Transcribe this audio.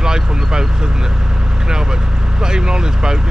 Life on the boats, isn't it? Canal boats. Not even on his boat.